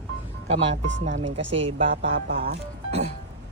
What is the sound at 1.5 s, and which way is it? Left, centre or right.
Speech, right.